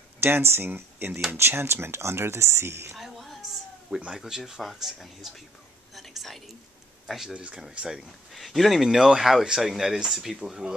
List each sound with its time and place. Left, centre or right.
0.2 s speech: right
3.0 s a sound: centre
4.1 s speech: centre
5.9 s whispering: centre
7.3 s speech: right
8.3 s speech: centre